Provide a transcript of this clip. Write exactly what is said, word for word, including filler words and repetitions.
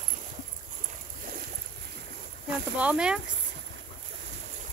You want the ball, Max?